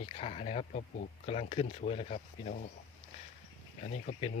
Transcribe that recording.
ข่านะครับเราปลูกกำลังขึ้นสวยเลยครับพี่น้อง อันนี้ก็เป็น